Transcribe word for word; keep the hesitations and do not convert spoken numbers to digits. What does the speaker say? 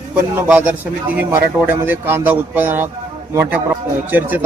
उत्पन्न बाजार समिती ही मराठवाड्यामध्ये कांदा उत्पादनात मोठ्या प्र- चर्चेत.